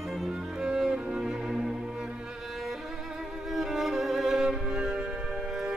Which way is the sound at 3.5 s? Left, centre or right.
Centre.